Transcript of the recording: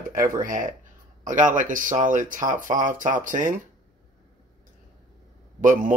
I've ever had. I got like a solid top 5, top 10. But